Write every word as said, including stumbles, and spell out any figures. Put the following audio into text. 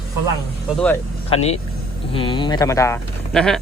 ฝรั่งซะด้วย คันนี้อื้อหือไม่ธรรมดานะฮะ